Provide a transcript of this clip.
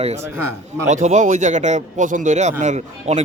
গেছে। হ্যাঁ, মারা গেছে। অথবা ওই জায়গাটা পছন্দ হয়ে আপনার অনেক।